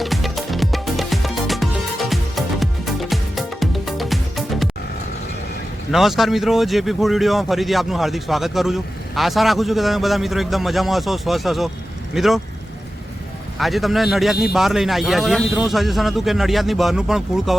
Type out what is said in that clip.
નમસ્કાર મિત્રો, JP food વિડીયોમાં ફરીથી આપનું હાર્દિક સ્વાગત કરું છું. આશા રાખું છું કે તમે બધા મિત્રો એકદમ મજામાં હશો, સ્વસ્થ હશો. મિત્રો, આજે તમને નડિયાદની બહાર લઈને આવી ગયા છીએ. મિત્રોનું સજેશન હતું કે નડિયાદની બહારનું પણ ફૂડ કવર.